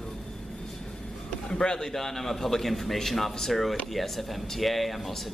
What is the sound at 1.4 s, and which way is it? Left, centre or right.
Speech, left.